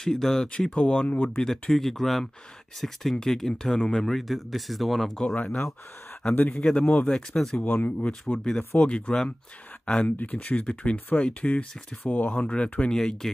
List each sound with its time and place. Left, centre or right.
0.0 s speech: centre
1.1 s speech: left
1.4 s speech: centre
5.2 s speech: centre
6.3 s a man's voice: left
7.1 s speech: centre
7.5 s speech: left
8.5 s speech: centre
12.1 s speech: left
12.9 s speech: centre